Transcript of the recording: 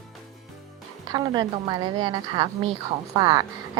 ถ้าเราเดินตรงมาเรื่อยๆนะคะ มีของฝาก